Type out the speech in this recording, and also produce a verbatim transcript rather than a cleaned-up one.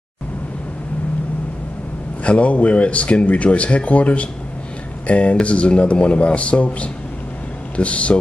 Hello, we're at Skin Rejoice headquarters, and this is another one of our soaps. This soap.